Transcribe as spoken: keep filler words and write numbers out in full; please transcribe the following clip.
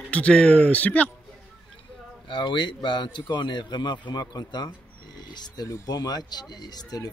Tout est euh, super. Ah oui, bah en tout cas, on est vraiment, vraiment content. C'était le bon match et c'était le